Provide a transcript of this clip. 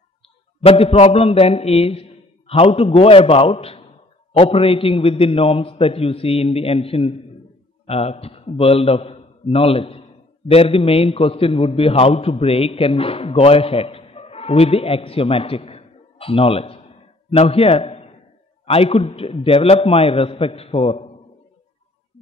But the problem then is how to go about operating with the norms that you see in the ancient world of knowledge. There the main question would be how to break and go ahead with the axiomatic knowledge. Now here, I could develop my respect for